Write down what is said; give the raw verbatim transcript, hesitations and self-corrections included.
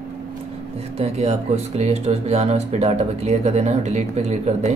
देख सकते हैं कि आपको इस क्लियर स्टोरेज पे जाना है, उस पर डाटा पे क्लियर कर देना है और डिलीट पे क्लिक कर दें।